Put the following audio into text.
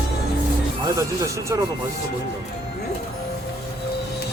아니다, 진짜 실제로도 맛있어 보인다.